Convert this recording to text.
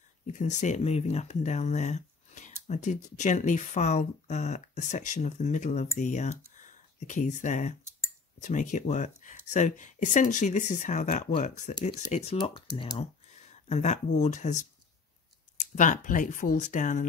You can see it moving up and down there. I did gently file a section of the middle of the keys there to make it work. So essentially this is how that works. That it's locked now, and that plate falls down and